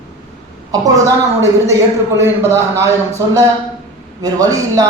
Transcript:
அப்பொழுதுதான் நான் உன்னுடைய விருந்தை ஏற்றுக்கொள்வேன் என்பதாக நாயகம் சொல்ல, வேறு வழி இல்லாமல்.